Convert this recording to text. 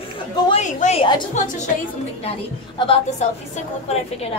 But wait, wait, I just want to show you something, Daddy, about the selfie stick. Look what I figured out.